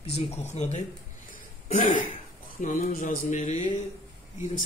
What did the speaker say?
Bizim kuxnadır. Kuxnanın razmeri.